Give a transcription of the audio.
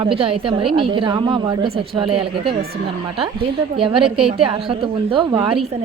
జాబితా అయితే మరి మీ గ్రామ వార్డు సచివాలయాలకైతే వస్తుందన్నమాట. ఎవరికైతే అర్హత ఉందో వారి